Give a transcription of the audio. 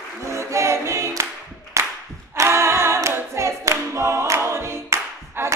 Look at me, I'm a testimony. I